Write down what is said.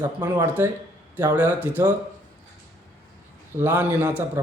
तापमान वाढतं आहे, त्यावेळेला तिथं ला निनाचा प्रभाव.